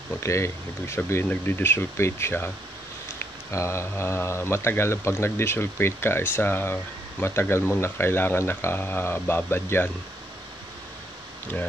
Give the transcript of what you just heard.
Okay, ibig sabihin nagdi-desulfate siya. Matagal pag nag-desulfate ka, isa matagal mo na kailangan nakababad yan.